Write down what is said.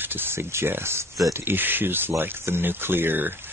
To suggest that issues like the nuclear